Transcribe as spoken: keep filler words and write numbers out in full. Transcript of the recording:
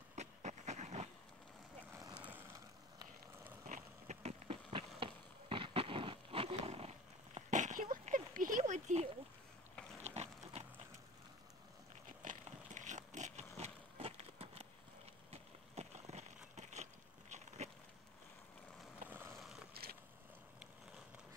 He wants to be with you.